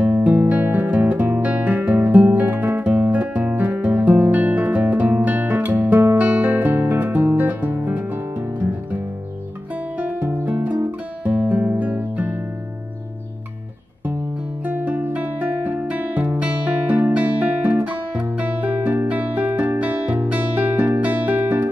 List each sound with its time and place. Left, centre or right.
0.2 s music: centre
9.9 s music: right
14.6 s music: right